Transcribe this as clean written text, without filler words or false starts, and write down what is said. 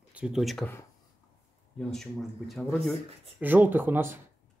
Цветочков. Где у нас еще может быть? А вроде желтых у нас.